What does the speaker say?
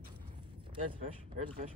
There's a fish. There's a fish.